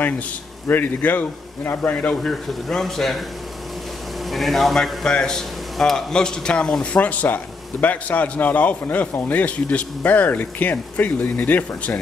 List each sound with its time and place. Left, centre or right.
0.7 s speech: left
2.2 s speech: centre
4.3 s speech: centre; by 12.0 s left